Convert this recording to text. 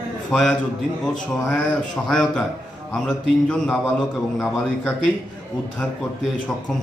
ফয়াজউদ্দিন ওর সহায়তায় আমরা তিনজন নাবালক এবং নাবালিকাকেই উদ্ধার করতে সক্ষম।